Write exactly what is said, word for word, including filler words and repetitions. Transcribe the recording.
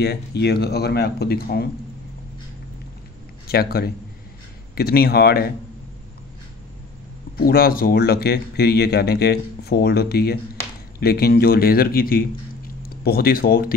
है। ये अगर मैं आपको दिखाऊं, चेक करें कितनी हार्ड है, पूरा जोर लगे फिर ये कह लें कि फोल्ड होती है। लेकिन जो लेज़र की थी बहुत ही सॉफ्ट थी।